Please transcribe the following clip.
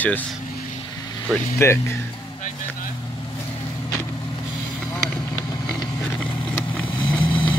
Just pretty thick.